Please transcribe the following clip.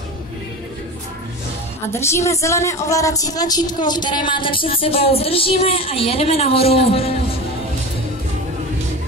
A držíme zelené ovládací tlačítko, které máte před sebou. Držíme a jedeme nahoru.